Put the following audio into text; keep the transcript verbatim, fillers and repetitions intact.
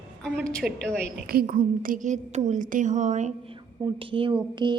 আমার ছোট্ট ভাইটাকে। ওকে ঘুম থেকে তুলতে হয়, উঠিয়ে ওকে।